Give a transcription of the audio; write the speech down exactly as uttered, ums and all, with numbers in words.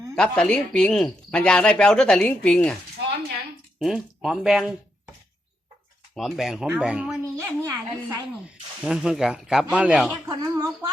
กับตะลิงปิง มันอยากได้ไปเอาด้วยตะลิงปิงอ่ะ หอมหยัง หืมหอมแบงหอมแบงหอมแบง เอามื้อนี้ยายเนี่ยอยู่ไสนี่ ฮะมันก็กลับมาแล้ว เฮ็ดขนมหมก